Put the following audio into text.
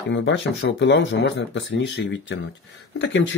І ми бачимо, що пила вже можна посильніше її відтягнути. Ну, таким чином.